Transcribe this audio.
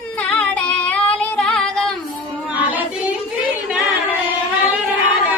నాడే అలి రాగము. ఆలసించినాడే.